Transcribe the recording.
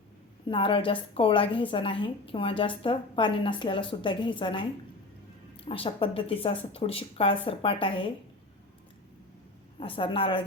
नारळ जास्त कवळा घ्यायचा नाही किंवा जास्त पाणी नसलेला सुद्धा घ्यायचा नाही. अशा पद्धतीचा असं थोडीशी काळसर पाट आहे असा नारळ.